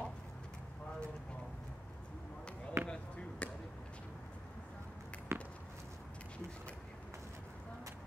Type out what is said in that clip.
Marlo's ball. Marlo has two.